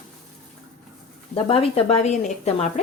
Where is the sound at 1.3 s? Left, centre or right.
Left.